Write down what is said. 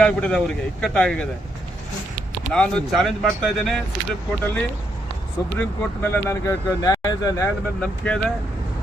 ಆಗ್ಬಿಟ್ಟಿದೆ ಅವರಿಗೆ, ಇಕ್ಕಟ್ಟಾಗಿದೆ. ನಾನು ಚಾಲೆಂಜ್ ಮಾಡ್ತಾ ಇದ್ದೇನೆ ಸುಪ್ರೀಂ ಕೋರ್ಟಲ್ಲಿ. ಸುಪ್ರೀಂ ಕೋರ್ಟ್ ಮೇಲೆ ನನಗೆ ನ್ಯಾಯದ ಮೇಲೆ ನಂಬಿಕೆ ಇದೆ.